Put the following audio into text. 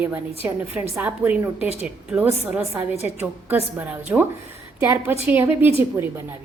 દેવાની છે. અને ફ્રેન્ડ્સ, આ પૂરીનો ટેસ્ટ એટલો સરસ આવે છે, ચોક્કસ બનાવજો. ત્યાર પછી હવે બીજી પૂરી બનાવી.